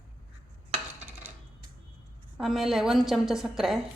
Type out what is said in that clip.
ಆಮೇಲೆ 1 ಚಮಚ ಸಕ್ಕರೆ.